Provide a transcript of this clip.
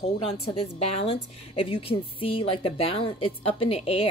Hold on to this balance. If you can see, like, the balance, it's up in the air.